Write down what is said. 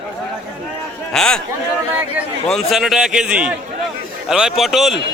হ্যাঁ, 55 টাকা কেজি। আর ভাই পটল?